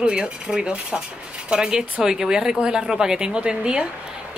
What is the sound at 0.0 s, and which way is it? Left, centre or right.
A child's voice, centre.